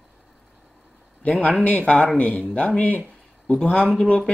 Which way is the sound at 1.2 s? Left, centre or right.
Left.